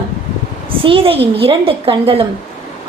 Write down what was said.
சீதையின் இரண்டு கண்களும்.